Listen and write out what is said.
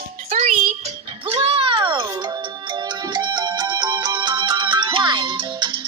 3, blow! 1.